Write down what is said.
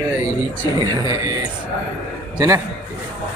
Licin guys. Macam mana?